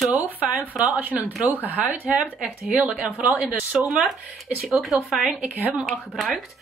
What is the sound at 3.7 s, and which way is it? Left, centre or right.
Speech, centre.